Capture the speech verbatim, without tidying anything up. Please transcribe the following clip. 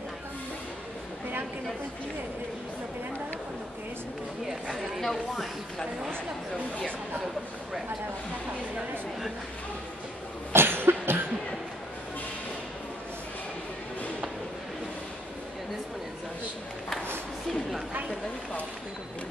Verán que no coincide lo que le han dado con lo que es el Yeah, no wine. Luego se lo preguntas a la, a la bandeja, pero eso. Yeah, this one is uh, Sí.